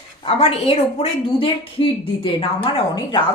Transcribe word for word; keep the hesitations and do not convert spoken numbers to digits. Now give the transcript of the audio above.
আবার এর ওপরে দুধের ক্ষীর দিতেন। আমার অনেক রাত।